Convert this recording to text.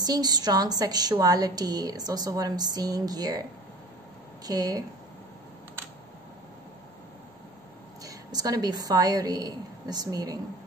Seeing strong sexuality is also what I'm seeing here. Okay. It's going to be fiery, this meeting.